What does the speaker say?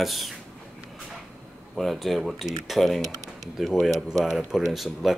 That's what I did with the cutting of the Hoya obovata. I put it in some